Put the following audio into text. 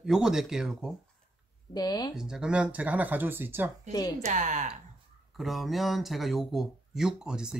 요거 낼게요, 요거. 네. 배신자. 그러면 제가 하나 가져올 수 있죠? 네. 배신자. 그러면 제가 요거 6 어디 있어요?